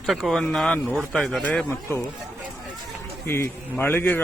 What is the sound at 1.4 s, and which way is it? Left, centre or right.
Speech, centre.